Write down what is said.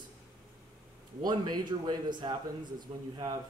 One major way this happens is when you have